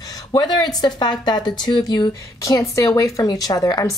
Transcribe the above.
Whether it's the fact that the two of you can't stay away from each other, I'm